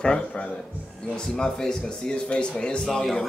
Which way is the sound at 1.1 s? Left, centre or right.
Centre.